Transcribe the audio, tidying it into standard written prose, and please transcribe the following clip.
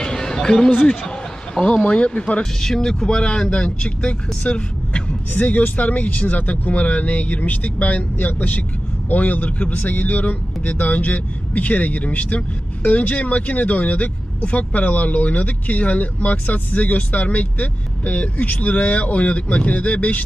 Kırmızı 3. Aha, manyak bir para. Şimdi kumarhaneden çıktık. Sırf size göstermek için zaten kumarhaneye girmiştik. Ben yaklaşık 10 yıldır Kıbrıs'a geliyorum. Daha önce bir kere girmiştim. Önce makinede oynadık. Ufak paralarla oynadık ki hani maksat size göstermekti. 3 liraya oynadık makinede. 5